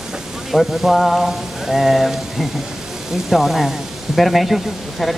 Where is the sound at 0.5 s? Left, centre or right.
Centre.